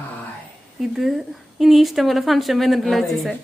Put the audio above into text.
ഇത് ഇനി ഇഷ്ടംപോലെ ഫംഗ്ഷൻ വരുന്നുണ്ടല്ലോ വെച്ചേ.